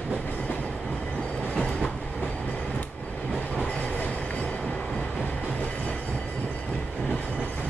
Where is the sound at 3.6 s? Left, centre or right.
Left.